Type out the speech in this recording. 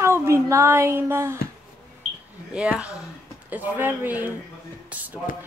I'll be 9. Yeah, it's very stupid.